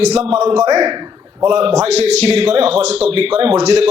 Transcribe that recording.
ইসলাম পালন করে, বলা হয় সে শিবির করে অথবা সে তবলিগ করে, মসজিদে।